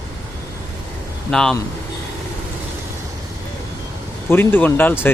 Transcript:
நாம் புரிந்து கொண்டால் சரி.